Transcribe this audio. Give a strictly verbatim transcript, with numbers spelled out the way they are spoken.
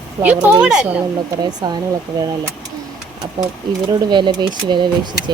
Flower വേസും അങ്ങനെയുള്ള കുറേ സാധനങ്ങളൊക്കെ വേണമല്ലോ. അപ്പോൾ ഇവരോട് വില പേശി വില പേശി.